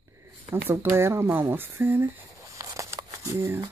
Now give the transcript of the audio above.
I'm so glad I'm almost finished. Yeah.